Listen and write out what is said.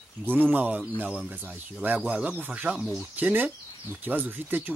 Ngo n'umwana wawe ngo azayishyura. Bayaguha bagufasha mu bukene, mu kibazo ufite.